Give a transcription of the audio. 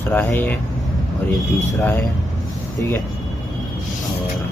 दूसरा है ये, और ये तीसरा है, ठीक है। और।